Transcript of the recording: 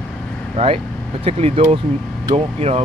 Right? Particularly those who don't, you know,